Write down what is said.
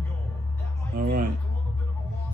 All right.